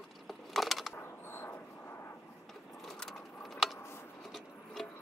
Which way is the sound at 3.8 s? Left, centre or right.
Left.